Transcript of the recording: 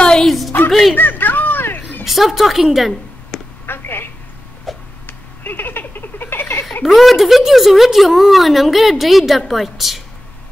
Guys, you guys, The door. Stop talking then. Okay. Bro, the video's already on. I'm gonna delete that part.